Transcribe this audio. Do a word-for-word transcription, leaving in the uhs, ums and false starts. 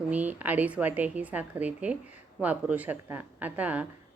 तुम्ही अडीच वाट्या ही साखर इथे वापरू शकता. आता.